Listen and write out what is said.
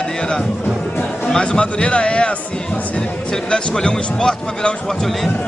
Mas o Madureira é assim, se ele pudesse escolher um esporte para virar um esporte olímpico,